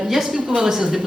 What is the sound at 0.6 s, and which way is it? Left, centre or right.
Speech, centre.